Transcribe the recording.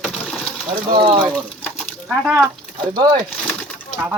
আরে ভাই। কাটা। আরে ভাই। কাটা।